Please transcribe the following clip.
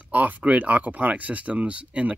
off-grid aquaponic systems in the